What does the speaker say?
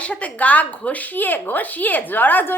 সাথে গা ঘষিয়ে ঘষিয়ে জড়াজড়ি।